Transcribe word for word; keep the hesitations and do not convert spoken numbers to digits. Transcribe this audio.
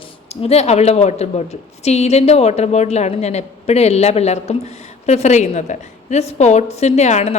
ഇത് അവളുടെ water bottle. സ്റ്റീലിന്റെ വാട്ടർ ബോട്ടിലാണ് ഞാൻ എപ്പോഴും എല്ലാ പിള്ളേർക്കും പ്രിഫർ ചെയ്യുന്നത്. ഇത് സ്പോർട്സിന്റെ ആണ്.